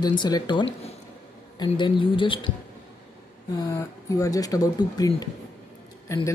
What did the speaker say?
Then select all, and then you are just about to print, and then.